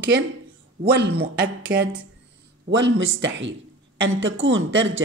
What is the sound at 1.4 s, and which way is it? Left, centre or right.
A woman's voice, right.